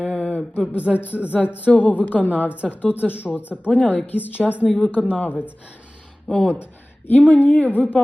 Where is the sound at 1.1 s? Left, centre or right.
Right.